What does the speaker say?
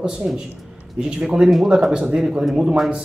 Paciente. E a gente vê quando ele muda a cabeça dele, quando ele muda o mindset.